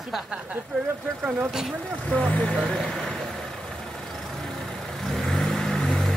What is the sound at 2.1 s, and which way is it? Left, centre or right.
Speech, centre.